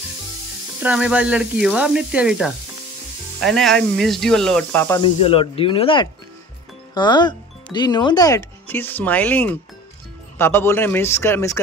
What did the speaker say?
ड्रामेबाज लड़की हो आप नित्या बेटा। And I missed you a lot. Papa missed you a lot. Do you know that? हाँ, do you know that? She is smiling. पापा बोल रहे हैं मिस कर।